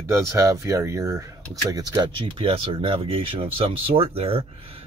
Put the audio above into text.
It does have, yeah, looks like it's got GPS or navigation of some sort there.